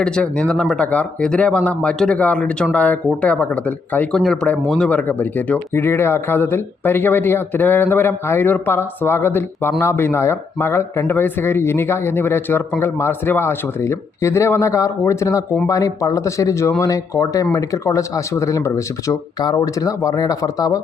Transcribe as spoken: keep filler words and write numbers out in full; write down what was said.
ഇടിച്ച് നിയന്ത്രണം വിട്ട കാർ എതിരെ വന്ന മറ്റൊരു കാറിലിടിച്ചുണ്ടായ കൂട്ടയപകടത്തിൽ കൈക്കുഞ്ഞുൾപ്പെടെ മൂന്ന് പേർക്ക് പരിക്കേറ്റു. ഇടിയുടെ ആഘാതത്തിൽ പരിക്ക് പറ്റിയ തിരുവനന്തപുരം അയിരൂർപ്പാറ സ്വാഗതിൽ വർണ്ണ ബി നായർ, മകൾ രണ്ട് വയസ്സുകാരി ഇനിക എന്നിവരെ ചേർപ്പുങ്കൽ മാർസ്ലീവ ആശുപത്രിയിലും എതിരെ വന്ന കാർ ഓടിച്ചിരുന്ന കൂമ്പാനി പള്ളത്തശ്ശേരി ജോമോനെ കോട്ടയം മെഡിക്കൽ കോളേജ് ആശുപത്രിയിലും പ്രവേശിപ്പിച്ചു. കാർ ഓടിച്ചിരുന്ന വർണ്ണയുടെ ഭർത്താവ്.